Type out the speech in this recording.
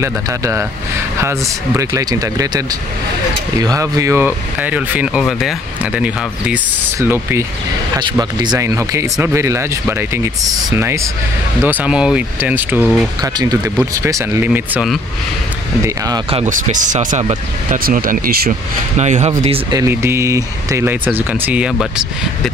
That has brake light integrated. You have your aerial fin over there, and then you have this slopey hatchback design. Okay, it's not very large, but I think it's nice, though somehow it tends to cut into the boot space and limits on the cargo space, but that's not an issue. Now you have these LED tail lights, as you can see here, but the